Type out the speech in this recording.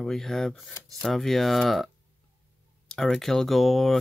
We have Savia, Arachelgor,